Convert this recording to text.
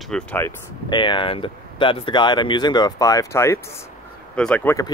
Roof types. And that is the guide I'm using. There are 5 types. There's like Wikipedia.